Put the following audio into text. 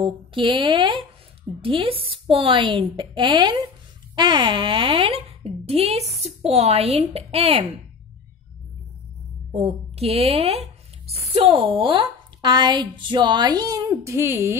Okay, this point N and this point M. Okay, so I join this.